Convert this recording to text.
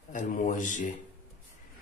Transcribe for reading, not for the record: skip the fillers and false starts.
الموجه.